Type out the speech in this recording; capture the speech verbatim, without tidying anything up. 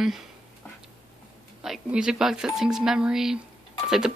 Like music box that sings memory. It's like the